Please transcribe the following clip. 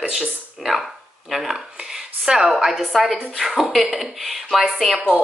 It's just, no, no, no. So I decided to throw in my sample.